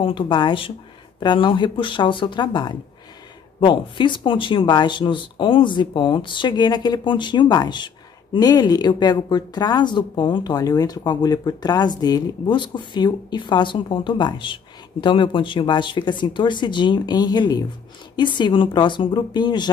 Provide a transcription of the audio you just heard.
Ponto baixo, pra não repuxar o seu trabalho. Bom, fiz pontinho baixo nos 11 pontos, cheguei naquele pontinho baixo. Nele, eu pego por trás do ponto, olha, eu entro com a agulha por trás dele, busco o fio e faço um ponto baixo. Então, meu pontinho baixo fica assim, torcidinho em relevo. E sigo no próximo grupinho já.